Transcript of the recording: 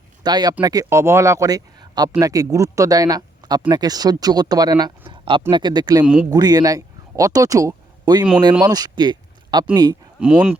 তাই আপনাকে অবহেলা করে, আপনাকে গুরুত্ব দেয় না, আপনাকে সহ্য করতে পারে না, আপনাকে দেখলে মুখ ঘুরিয়ে নেয়। অথচ ওই মনের মানুষকে আপনি মন